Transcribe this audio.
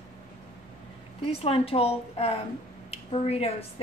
These lentil burritos,